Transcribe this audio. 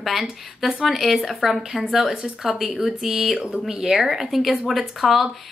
Bent. This one is from Kenzo. It's just called the Uzi Lumiere, I think is what it's called.